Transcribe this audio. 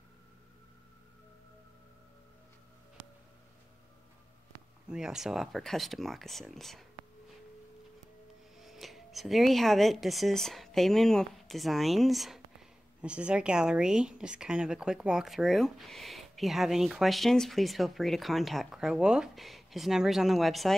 We also offer custom moccasins. So there you have it. This is Fae Moon Wolf Designs. This is our gallery. Just kind of a quick walkthrough. If you have any questions, please feel free to contact Crow Wolf. His number's on the website.